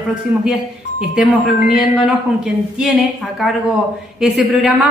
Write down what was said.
Próximos días estemos reuniéndonos con quien tiene a cargo ese programa.